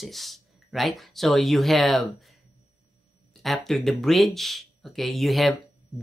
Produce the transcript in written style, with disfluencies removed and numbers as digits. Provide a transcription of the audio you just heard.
Right? So you have, after the bridge, okay, you have